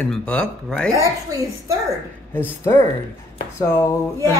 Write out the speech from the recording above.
Book, right? Actually, his third. His third. So yeah.